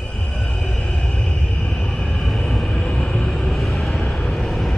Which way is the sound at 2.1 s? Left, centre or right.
Centre.